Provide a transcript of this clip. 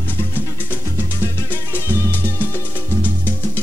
(no speech)